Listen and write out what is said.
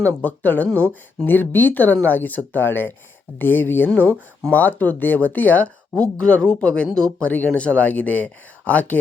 ಭಕ್ತಳನ್ನು ನಿರ್ಭೀತರನ್ನಾಗಿಸುತ್ತಾಳೆ. ದೇವಿಯನ್ನು ಮಾತೃದೇವತೆಯ ಉಗ್ರ ರೂಪವೆಂದು ಪರಿಗಣಿಸಲಾಗಿದೆ. ಆಕೆ.